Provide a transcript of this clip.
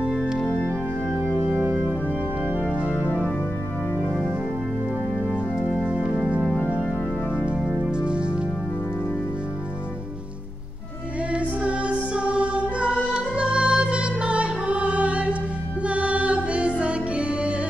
There's a song of love in my heart. Love is a gift.